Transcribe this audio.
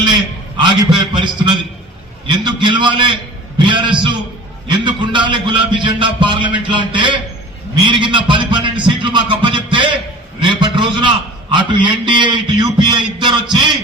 ఆగిపోయే పరిస్థితి ఉన్నది. ఎందుకు గెలవాలి బీఆర్ఎస్, ఎందుకు ఉండాలి గులాబీ జెండా పార్లమెంట్ లో అంటే, మీరు కింద 10-12 సీట్లు మాకు అప్పచెప్తే రేపటి రోజున అటు ఎన్డీఏ ఇటు యూపీఏ ఇద్దరు వచ్చి.